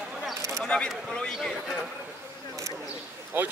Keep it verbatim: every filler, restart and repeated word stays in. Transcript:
Follow I G.